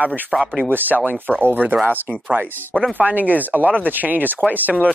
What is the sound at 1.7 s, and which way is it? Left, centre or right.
Speech, right.